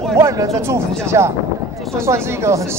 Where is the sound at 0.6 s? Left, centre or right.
Right.